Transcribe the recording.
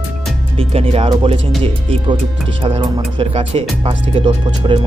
বিজ্ঞানীরা আরও বলেছেন যে এই প্রযুক্তিটি সাধারণ মানুষের কাছে 5 থেকে 10 বছরের।